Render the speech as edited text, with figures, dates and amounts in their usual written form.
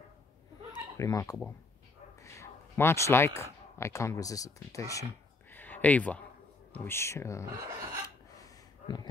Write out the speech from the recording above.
Remarkable. Much like, I can't resist the temptation, Ava, which no,